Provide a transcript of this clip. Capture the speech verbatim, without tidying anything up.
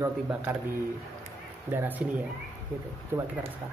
Roti bakar di daerah sini ya. Gitu. Coba kita rasakan.